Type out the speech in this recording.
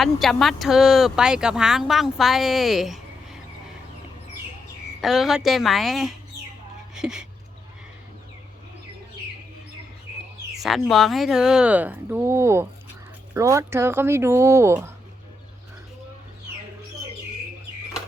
ฉันจะมัดเธอไปกับหางบั้งไฟ เธอเข้าใจไหม ฉันบอกให้เธอดู รถเธอก็ไม่ดู